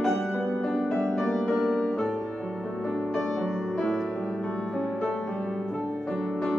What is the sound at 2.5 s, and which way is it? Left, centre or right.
Music, centre.